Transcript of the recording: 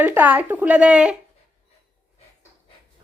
বেলটা একটু খুলে দে।